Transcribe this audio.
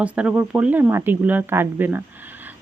বস্তার ওপর পড়লে মাটিগুলো আর কাটবে না।